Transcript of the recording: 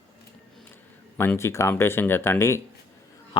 మంచి కాంపిటీషన్ జత అండి.